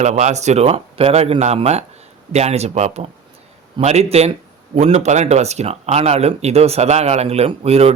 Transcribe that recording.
வாசிச்சிருவோம், பிறகு நாம் தியானித்து பார்ப்போம். மரித்தேன் 1:18 வாசிக்கிறோம். ஆனாலும் இதோ சதா காலங்களிலும் உயிரோடு.